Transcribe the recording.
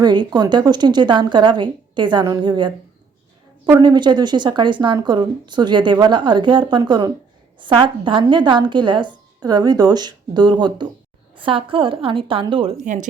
वेळी कोणत्या गोष्टींचे दान करावे ते जाणून घेऊयात. पौर्णिमेच्या दिवशी सकाळी स्नान करून सूर्यदेवाला अर्घ्य अर्पण करून 7 धान्य दान केल्यास रविदोष दूर होतो. साखर आणि तांदूळ यांचे.